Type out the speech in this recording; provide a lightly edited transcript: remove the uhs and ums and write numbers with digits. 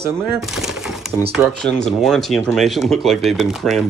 In there. Some instructions and warranty information look like they've been crammed.